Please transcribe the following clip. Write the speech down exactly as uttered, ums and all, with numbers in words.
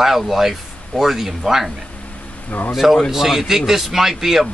Wildlife or the environment. So, No, they wanna go out and so you think shoot 'em. this might be a